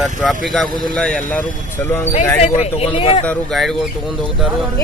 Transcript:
Traffic ಆಗುದಿಲ್ಲ, ಎಲ್ಲರೂ ಚಲೋ ಹಂಗ ಗಾಡಿಗಳು ತಗೊಂಡ್ ಬರ್ತಾರು, ಗಾಡಿಗಳು ತಗೊಂಡ್ ಹೋಗ್ತಾರು.